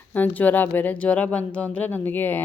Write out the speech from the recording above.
ಜ್ವರ ಬೇರೆ, ಜ್ವರ ಬಂತು ಅಂದರೆ ನನಗೆ.